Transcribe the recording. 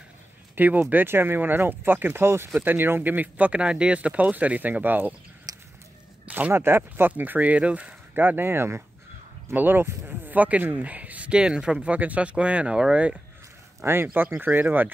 People bitch at me when I don't fucking post, but then you don't give me fucking ideas to post anything about. I'm not that fucking creative. Goddamn. I'm a little fucking skin from fucking Susquehanna, alright? I ain't fucking creative. I